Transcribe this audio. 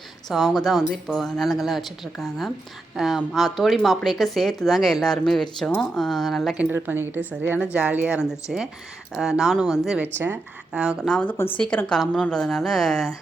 So அவங்க தான் வந்து இப்போது நலங்கெல்லாம் வச்சிட்ருக்காங்க. தோழி மாப்பிள்ளைக்கு சேர்த்து தாங்க எல்லாருமே வச்சோம். நல்லா கிண்டல் பண்ணிக்கிட்டு சரியான ஜாலியாக இருந்துச்சு. நானும் வந்து வச்சேன். நான் வந்து கொஞ்சம் சீக்கிரம் கிளம்பணுன்றதுனால.